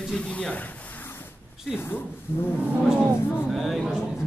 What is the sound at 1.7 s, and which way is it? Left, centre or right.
Speech, left.